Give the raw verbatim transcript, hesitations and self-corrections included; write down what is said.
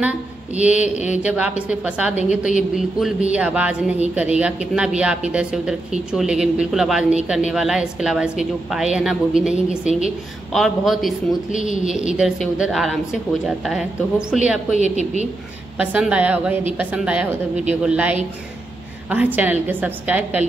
ना ये जब आप इसमें फंसा देंगे तो ये बिल्कुल भी आवाज़ नहीं करेगा। कितना भी आप इधर से उधर खींचो लेकिन बिल्कुल आवाज़ नहीं करने वाला है। इसके अलावा इसके जो पाए हैं ना वो भी नहीं घिसेंगे और बहुत स्मूथली ही ये इधर से उधर आराम से हो जाता है। तो होपफुली आपको ये टिप भी पसंद आया होगा। यदि पसंद आया हो तो वीडियो को लाइक और चैनल को सब्सक्राइब कर।